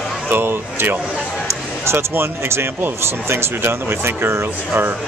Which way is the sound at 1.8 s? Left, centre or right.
Right.